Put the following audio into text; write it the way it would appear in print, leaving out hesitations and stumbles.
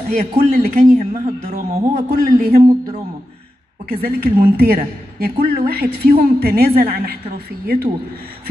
هي كل اللي كان يهمها الدراما، وهو كل اللي يهمه الدراما، وكذلك المونتيرة. يعني كل واحد فيهم تنازل عن احترافيته.